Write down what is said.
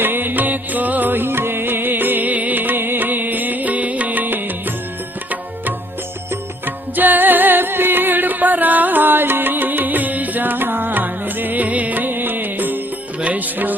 ને કહીએ, જે પીડ પરાઈ જાણે રે. વૈષ્ણવ.